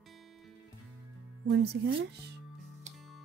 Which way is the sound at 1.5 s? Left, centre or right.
Right.